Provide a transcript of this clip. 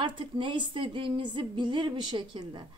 Artık ne istediğimizi bilir bir şekilde.